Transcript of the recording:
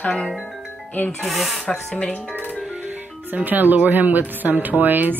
Come into this proximity. So I'm trying to lure him with some toys.